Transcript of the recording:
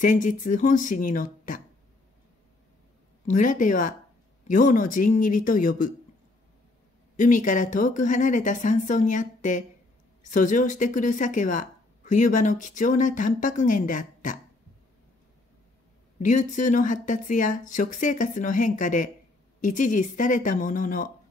先日本誌に載った。村では洋の陣切りと呼ぶ。海から遠く離れた山村にあって、遡上してくる鮭は冬場の貴重なタンパク源であった。流通の発達や食生活の変化で一時廃れたものの。